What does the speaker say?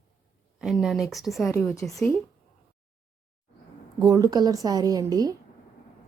And నా next sari వచ్చేసి gold colour sari అండి.